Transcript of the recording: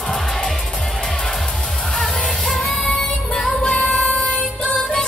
I will take my way.